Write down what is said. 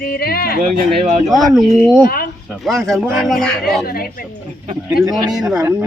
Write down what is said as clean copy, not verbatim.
เบิ่งยังไงว่า ว่าหนู ว่างสันว่าอ่านว่านะดอก หรือโนเนนว่ามัน